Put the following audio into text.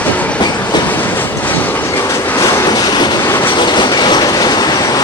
(no speech)